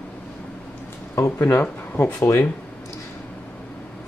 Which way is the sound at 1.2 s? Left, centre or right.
Left.